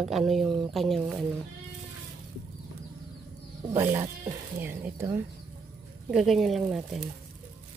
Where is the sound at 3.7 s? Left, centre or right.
Centre.